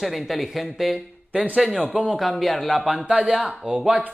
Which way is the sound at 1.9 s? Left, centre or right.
Centre.